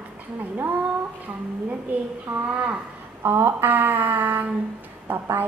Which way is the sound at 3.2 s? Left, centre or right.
Right.